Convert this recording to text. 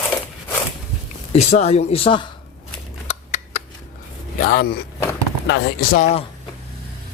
Isa, yung isa. Yan. Nasa isa.